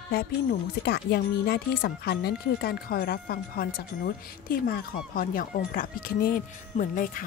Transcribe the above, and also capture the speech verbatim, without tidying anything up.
และพี่หนูมุสิกะยังมีหน้าที่สำคัญนั่นคือการคอยรับฟังพรจากมนุษย์ที่มาขอพรอย่างองค์พระพิฆเนศเหมือนเลขา